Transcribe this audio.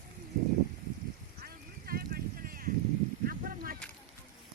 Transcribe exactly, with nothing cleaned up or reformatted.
அப்புறம்.